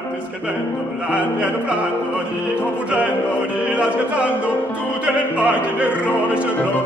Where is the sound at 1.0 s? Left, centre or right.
Centre.